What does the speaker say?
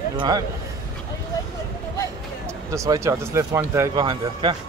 You right? Just wait here. I just left one bag behind there, okay?